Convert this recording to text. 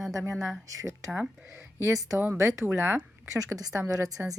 Damiana Świercza. Jest to Betula. Książkę dostałam do recenzji.